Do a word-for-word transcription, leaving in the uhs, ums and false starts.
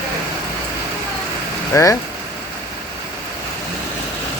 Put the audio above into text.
ഏ?